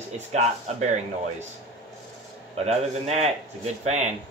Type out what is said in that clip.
It's got a bearing noise. But other than that, it's a good fan.